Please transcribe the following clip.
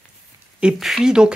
Et puis donc